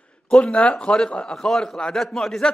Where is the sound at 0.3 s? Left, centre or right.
Left.